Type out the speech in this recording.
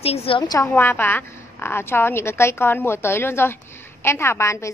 Dinh dưỡng cho hoa và cho những cái cây con mùa tới luôn rồi. Em Thảo bán với.